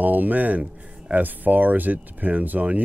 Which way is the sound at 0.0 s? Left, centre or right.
Right.